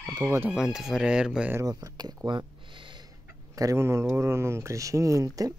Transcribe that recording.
Poi vado avanti a fare erba, erba, perché qua che arrivano loro non cresce niente.